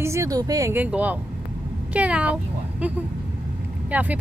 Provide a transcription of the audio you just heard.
Easier to pay and can go out. Get out. Yeah, free.